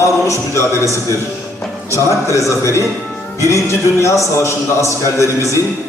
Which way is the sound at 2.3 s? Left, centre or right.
Left.